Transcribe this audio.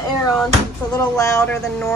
Air on, so it's a little louder than normal.